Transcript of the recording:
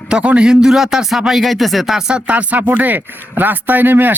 তখন হিন্দুরা তার সাফাই গাইতেছে, তার সাপোর্টে রাস্তায় নেমে।